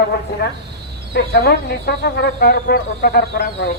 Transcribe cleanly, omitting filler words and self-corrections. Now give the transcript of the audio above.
বলছি না। তো এমন নৃশংসভাবে তার উপর অত্যাচার করা হয়।